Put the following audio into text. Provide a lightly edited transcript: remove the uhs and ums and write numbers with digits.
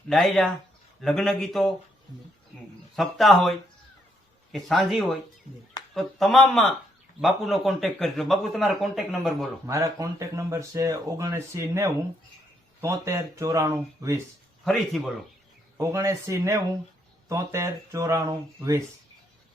ડાયરા, લગ્ન ગીતો, સપ્તાહ હોય કે સાંજી હોય તો તમામમાં બાપુનો કોન્ટેક્ટ કરજો. બાપુ, તમારો કોન્ટેક્ટ નંબર બોલો. મારા કોન્ટેક્ટ નંબર છે 7990739420. ફરીથી બોલો. 7990739420.